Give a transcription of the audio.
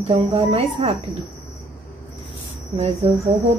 Então, vai mais rápido. Mas eu vou